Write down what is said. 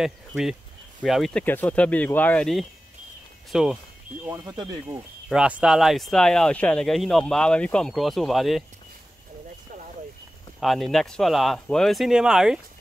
We have tickets for Tobago already. So we on for Tobago. Rasta Lifestyle, I was trying to get his number when we come across over there. And the next fella, what was his name, Harry?